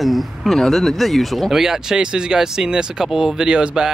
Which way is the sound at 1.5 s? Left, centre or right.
Centre.